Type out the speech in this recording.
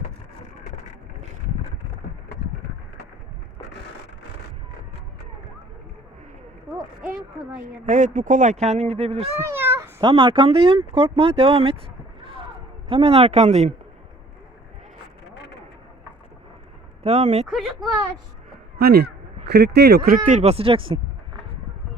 Bu en kolay yanı. Evet, bu kolay. Kendin gidebilirsin. Tamam, arkandayım. Korkma, devam et. Hemen arkandayım. Devam et. Kırık var. Hani kırık değil o, kırık değil, basacaksın.